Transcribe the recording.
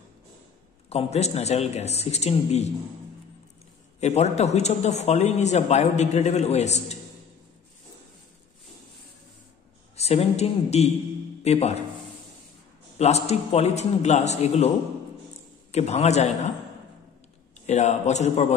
Compressed natural gas, 16B। এরপরেরটা, which of the following is a biodegradable waste? 17D, paper. Plastic, polythene, glass এগুলোকে ভাঙা যায় না, এরা বছরের পর।